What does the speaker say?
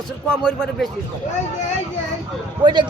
কম হইতে পারে, বেশি হইতে পারে। ওইটা।